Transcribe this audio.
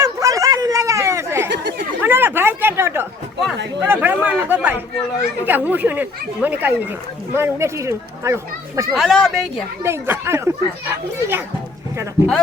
ફોલવાળી લઈ આવે છે. મને ઓલો ભાઈ કહેતો હતો, પેલો બ્રહ્માનો ગોપાલ કે હું છું ને, મને કાંઈ નથી, મારું બેઠી છું. હાલો બસ. હાલો, બે ગયા. બે ગયા, હાલો, ઉતરી ગયા. ચલો. હવે.